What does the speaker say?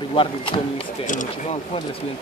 Riguardo il tuo ministero, ci sono alcune delle studentesse.